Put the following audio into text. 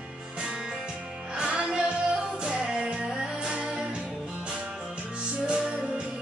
I know that I should.